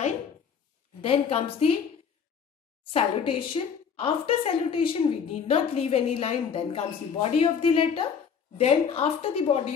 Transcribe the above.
Then comes the salutation. After salutation, we need not leave any line. Then comes the body of the letter. Then after the body